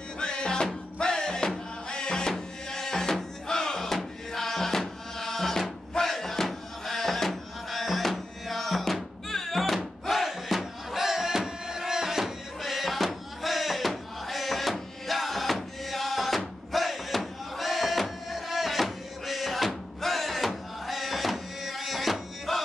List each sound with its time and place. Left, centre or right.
0.2 s music: left; by 9.8 s centre
10.0 s crowd: centre